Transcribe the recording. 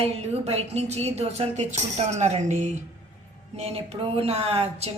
వీళ్ళు బయట నుంచి దోశలు తెచ్చుకుంటా ఉన్నారండి. నేను ఎప్పుడో నా చిన్న